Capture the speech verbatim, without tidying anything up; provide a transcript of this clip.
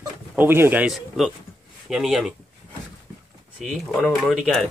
Over here, guys. Look. Yummy, yummy. See? One of them already got it.